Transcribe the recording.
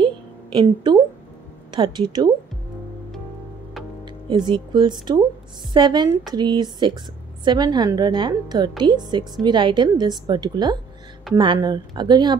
Into 32 is equals to 736, 736. We write in this particular manner. अगर यहाँ